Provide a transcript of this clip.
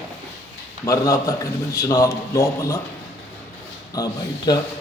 మరనాత convention hall లోపల, బయట.